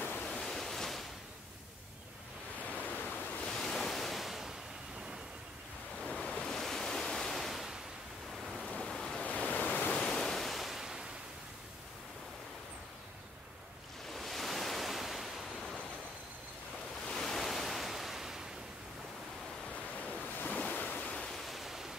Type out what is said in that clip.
(no speech)